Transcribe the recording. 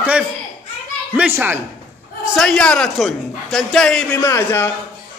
كيف؟ مشعل، سيارة تنتهي بماذا؟